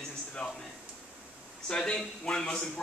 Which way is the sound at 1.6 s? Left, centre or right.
Centre.